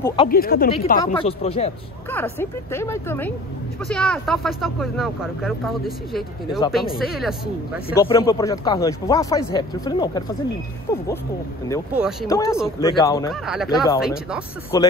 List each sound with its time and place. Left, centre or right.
0.0 s speech: centre
0.3 s speech: left
2.0 s speech: centre
7.9 s speech: centre
11.9 s speech: centre
12.3 s speech: centre
13.3 s speech: centre
14.7 s speech: centre